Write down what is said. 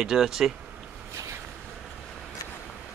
Dirty.